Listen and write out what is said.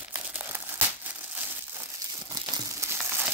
(no speech)